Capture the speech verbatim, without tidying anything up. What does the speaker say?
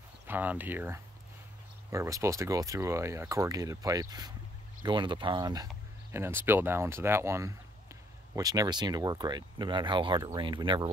Pond here, where it was supposed to go through a, a corrugated pipe, go into the pond, and then spill down to that one, which never seemed to work right. No matter how hard it rained, we never